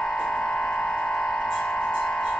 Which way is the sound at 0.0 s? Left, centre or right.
Left.